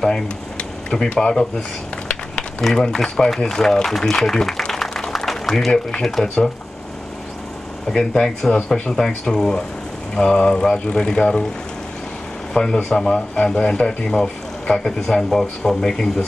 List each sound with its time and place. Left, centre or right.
0.8 s speech: centre
2.6 s speech: centre
3.9 s a sound: centre
5.7 s speech: centre
7.9 s speech: centre
12.5 s speech: centre